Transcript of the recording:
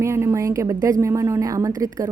મેં અને મયંકે બધા જ મહેમાનોને આમંત્રિત કરવા.